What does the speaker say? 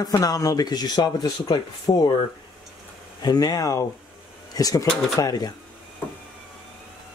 Phenomenal, because you saw what this looked like before, and now it's completely flat again.